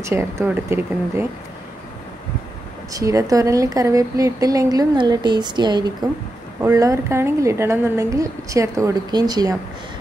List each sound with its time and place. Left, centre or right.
0.0 s a woman's voice: centre
2.9 s a woman's voice: centre